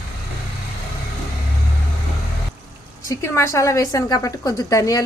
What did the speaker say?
Chicken masala వేసాను కాబట్టి కొంచెం ధనియాలు.